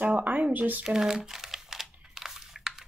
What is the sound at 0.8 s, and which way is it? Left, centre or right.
Crumpling, centre.